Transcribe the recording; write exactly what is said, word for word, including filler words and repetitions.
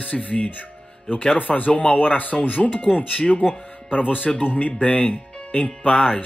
Esse vídeo. Eu quero fazer uma oração junto contigo para você dormir bem, em paz.